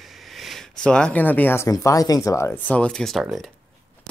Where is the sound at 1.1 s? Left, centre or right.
Left.